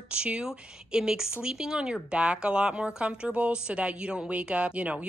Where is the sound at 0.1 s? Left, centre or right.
Right.